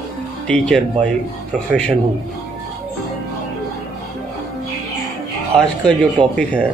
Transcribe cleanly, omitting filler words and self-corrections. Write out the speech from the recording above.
Teacher by profession हूँ। आज का जो टॉपिक है।